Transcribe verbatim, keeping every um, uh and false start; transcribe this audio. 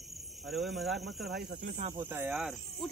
अरे वो मजाक मत कर भाई, सच में सांप होता है यार।